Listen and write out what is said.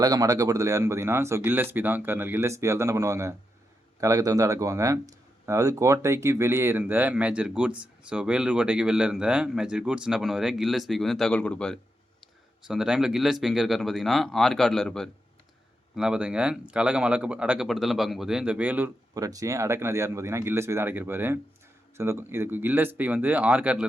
கலகம் அடக்கப்படுதல் யாருன்னு பார்த்தீங்கன்னா, ஸோ கில்லஸ்பி தான். கர்னல் கில்லஸ்பியால் தான் என்ன பண்ணுவாங்க, கலகத்தை வந்து அடக்குவாங்க. அதாவது கோட்டைக்கு வெளியே இருந்த major goods, so Vellore கோட்டைக்கு வெளியே இருந்த மேஜர் கூட்ஸ் என்ன பண்ணுவார், கில்லஸ்பிக்கு வந்து தகவல் கொடுப்பார். ஸோ அந்த டைமில் கில்லஸ்பி எங்கே இருக்காருன்னு பார்த்தீங்கன்னா ஆற்காட்டில் இருப்பார். நல்லா பார்த்துங்க, கலகம் அடக்கப்படுதல்னு பார்க்கும்போது இந்த வேலூர் புரட்சியை அடக்குனது யாருன்னு பார்த்தீங்கன்னா கில்லஸ்பி தான் அடக்கியிருப்பார். ஸோ இதுக்கு கில்லஸ்பி வந்து ஆற்காட்டில்.